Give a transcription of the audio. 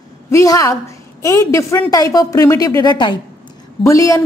We have 8 different type of primitive data type: Boolean,